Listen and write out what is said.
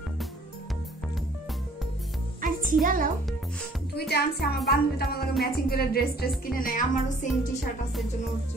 আর ছিড়া লাও। দুইটা আনছে আমার বান্ধবী, আমার লগে ম্যাচিং করে ড্রেস ট্রেস কিনে নেয়। আমারও same T shirt আছে, এর জন্য।